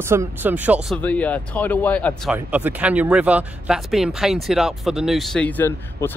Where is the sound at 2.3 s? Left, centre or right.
Centre.